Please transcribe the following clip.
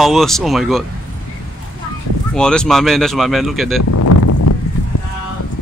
Hours, oh my god. Wow, that's my man, look at that.